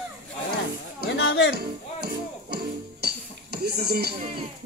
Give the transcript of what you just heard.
Ayan. Yan na, Ber.